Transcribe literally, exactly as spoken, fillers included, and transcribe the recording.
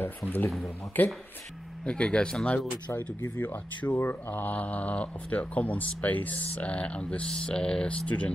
From the living room, okay? Okay guys, and I will try to give you a tour uh, of the common space uh, on this uh, student.